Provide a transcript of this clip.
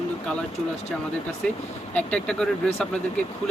সুন্দর কালার চলে আসছে আমাদের কাছে। একটা একটা করে ড্রেস আপনাদেরকে খুলে।